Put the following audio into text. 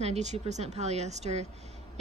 92% polyester.